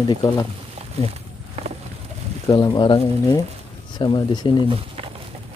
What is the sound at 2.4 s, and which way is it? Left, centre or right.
Speech, centre.